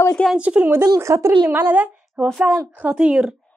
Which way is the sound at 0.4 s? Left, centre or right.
Centre.